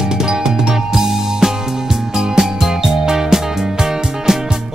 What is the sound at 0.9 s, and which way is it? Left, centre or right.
Music, centre.